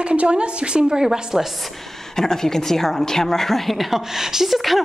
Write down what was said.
And join us? You seem very restless. I don't know if you can see her on camera right now. She's just kind of